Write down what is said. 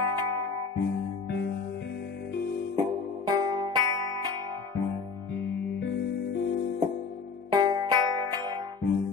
(no speech)